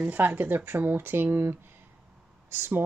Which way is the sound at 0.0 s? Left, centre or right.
Right.